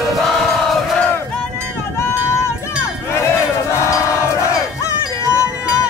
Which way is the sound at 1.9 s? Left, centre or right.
Left.